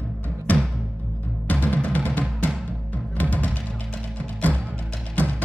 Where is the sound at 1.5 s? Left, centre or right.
Left.